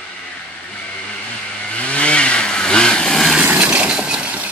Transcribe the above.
(no speech)